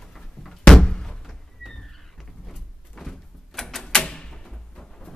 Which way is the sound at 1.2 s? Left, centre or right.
Centre.